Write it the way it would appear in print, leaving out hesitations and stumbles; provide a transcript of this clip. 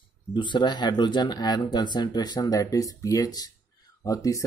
दूसरा hydrogen ion concentration that is pH, और तीसरा।